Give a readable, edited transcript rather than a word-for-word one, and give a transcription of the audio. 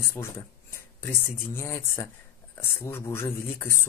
Службе присоединяется служба уже Великой.